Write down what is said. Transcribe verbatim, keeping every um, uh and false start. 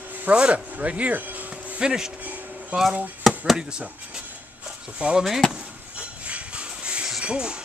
product right here. Finished, bottled, ready to sell. So follow me. This is cool.